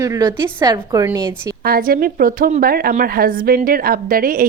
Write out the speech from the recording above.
লতি সার্ভ করে নিয়েছি। আজ আমি প্রথমবার আমার হাজব্যান্ডের আবদারে এই